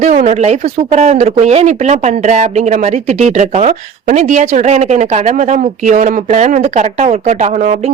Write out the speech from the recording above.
உன்னோட லைஃப் சூப்பரா இருந்திருக்கும், ஏன் நீ இப்படிலாம் பண்ற அப்படிங்கிற மாதிரி திட்டிட்டு இருக்கான். உடனே தியா சொல்றேன், எனக்கு கடமை தான் முக்கியம், நம்ம பிளான் வந்து கரெக்டா ஒர்க் அவுட் ஆகணும். அப்படிங்கிற.